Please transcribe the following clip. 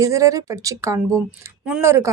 விதுரரைப் பற்றிக் காண்போம். முன்னொரு.